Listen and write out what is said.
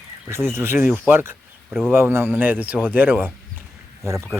Прийшли з дружиною в парк, привела вона мене до цього дерева. Зараз покажу.